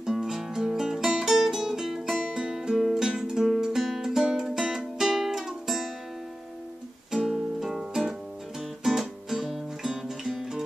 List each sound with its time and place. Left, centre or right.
0.0 s music: centre
7.1 s music: centre